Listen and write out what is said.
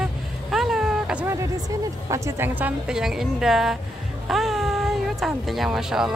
Halo, Kak Juma ada di sini di masjid yang cantik, yang indah. Ayo cantiknya, masya Allah.